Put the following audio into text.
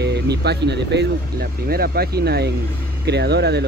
Mi página de Facebook, la primera página en creadora de lo